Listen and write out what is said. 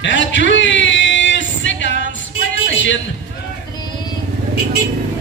And 3 seconds violation.